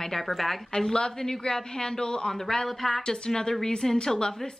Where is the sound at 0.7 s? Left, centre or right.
Left.